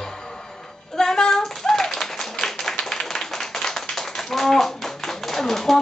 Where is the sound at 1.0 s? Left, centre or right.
Centre.